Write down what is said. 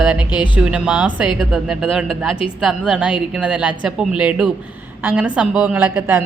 തന്നെ കേശുവിന് മാസയൊക്കെ തന്നിട്ടതുകൊണ്ട് ആ ചേച്ചി തന്നതാണ് ഇരിക്കണതെല്ലാം. അച്ചപ്പും ലഡുവും അങ്ങനെ സംഭവങ്ങളൊക്കെ.